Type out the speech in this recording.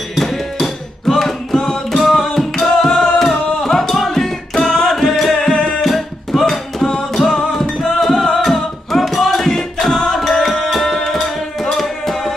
ধন্য ধন্য বলি তারে, ধন্য ধন্য বলি তারে।